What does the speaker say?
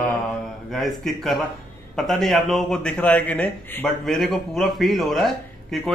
Guys kick कर रहा, पता नहीं आप लोगों को दिख रहा है कि नहीं, बट मेरे को पूरा फील हो रहा है कि कोई।